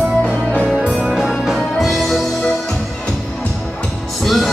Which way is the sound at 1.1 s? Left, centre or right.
Centre.